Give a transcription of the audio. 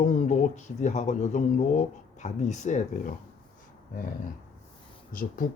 정도 길이하고 요 정도 밥이 있어야 돼요. 예. 그래서.